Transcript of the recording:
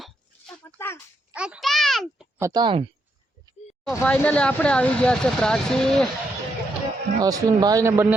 પતંગ. તો ફાઇનલી આપણે આવી ગયા છે પ્રાચી, અશ્વિનભાઈ ને બંને.